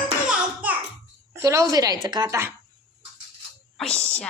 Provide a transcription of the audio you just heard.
तुला उभी राहायचं का आता? अश्या.